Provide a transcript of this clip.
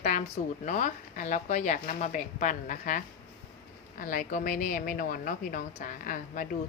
ตามสูตรเนาะแล้วก็อยากนำมาแบ่งปันนะคะ อะไรก็ไม่แน่ไม่นอนเนาะพี่น้องจ๋ามาดู